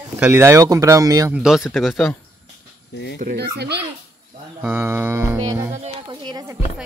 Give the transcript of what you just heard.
Calidad, yo voy a comprar un mío. 12 te costó. Sí. 12,000. Ah. Pero no voy a conseguir ese piso.